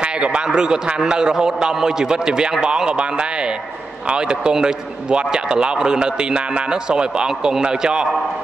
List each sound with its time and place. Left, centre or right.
0.0 s speech: right